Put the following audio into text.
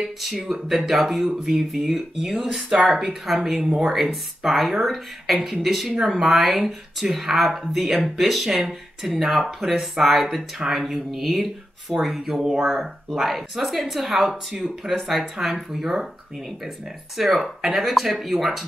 To the WVV, you start becoming more inspired and condition your mind to have the ambition to now put aside the time you need for your life. So let's get into how to put aside time for your cleaning business. So another tip you want to